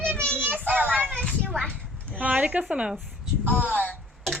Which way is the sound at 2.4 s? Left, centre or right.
Right.